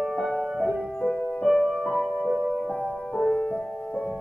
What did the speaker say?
(no speech)